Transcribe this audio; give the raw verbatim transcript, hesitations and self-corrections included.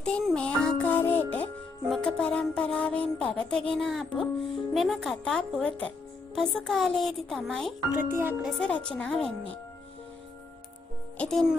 ඉතින් මේ ආකාරයට මුඛ පරම්පරාවෙන් පැවතගෙන ආපු මෙම කතා පුවත පසු කාලයේදී තමයි කෘතියක් ලෙස රචනා වෙන්නේ. ඉතින්.